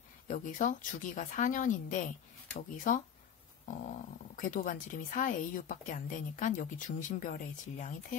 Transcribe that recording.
여기서 주기가 4년인데 여기서 궤도 반지름이 4AU밖에 안 되니까 여기 중심별의 질량이